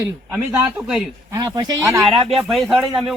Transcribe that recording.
અમે જાતું કર્યું. હા, પછી અને આરા બે ભાઈ સડીને અમે.